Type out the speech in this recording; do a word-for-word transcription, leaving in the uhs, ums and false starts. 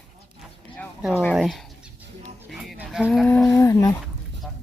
โดย เออเนาะ